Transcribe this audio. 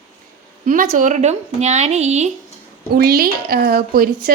ഉമ്മ ചോറിടും. ഞാൻ ഈ ഉള്ളി പൊരിച്ച.